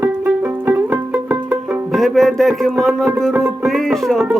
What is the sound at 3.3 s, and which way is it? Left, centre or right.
Music, right.